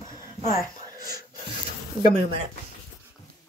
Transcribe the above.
Alright. Give me a minute.